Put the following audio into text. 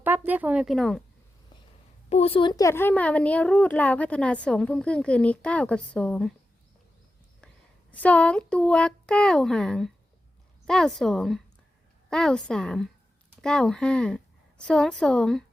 ปั๊บเด้อพ่อแม่พี่น้อง ปู่07ให้มาวันนี้รูดลาวพัฒนา2 ทุ่มครึ่งคืนนี้9กับ2 2ตัว9หาง 92 93 95 22